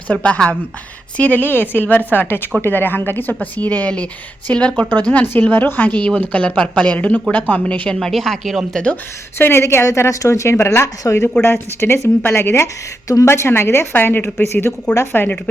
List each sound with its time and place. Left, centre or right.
0.1 s a woman's voice: left
7.9 s speech: centre
9.4 s speech: left
9.8 s speech: left
11.1 s speech: left
11.4 s a woman's voice: left